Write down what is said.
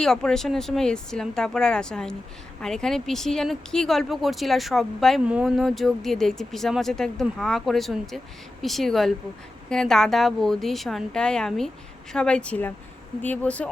অপারেশনের সময় এসেছিলাম, তারপর আর আসা হয়নি। আর এখানে পিসি যেন কী গল্প করছিল আর সবাই মনোযোগ দিয়ে দেখছে। পিসামশাই তো একদম হাঁ করে শুনছে পিসির গল্প। এখানে দাদা, বৌদি, সন্টাই, আমি সবাই ছিলাম। দিয়ে বসে।